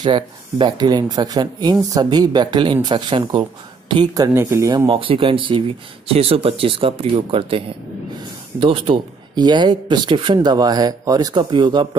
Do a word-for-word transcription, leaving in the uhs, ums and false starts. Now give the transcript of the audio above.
Tract bacterial infection, इन सभी bacterial infection को ठीक करने के लिए हम मॉक्सीकाइंड सीवी छह सौ पच्चीस का प्रयोग करते हैं। दोस्तों, यह एक प्रिस्क्रिप्शन दवा है और इसका प्रयोग आप।